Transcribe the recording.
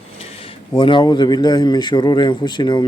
Ve na'udzu billahi min şururi enfusina ve.